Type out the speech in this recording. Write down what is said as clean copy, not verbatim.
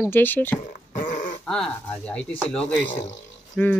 చేసారు. అది ITC logo వేసారు.